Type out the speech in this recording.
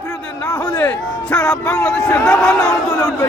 বিরুদ্ধে না হলে সারা বাংলাদেশে দাবানল জ্বলে উঠবে।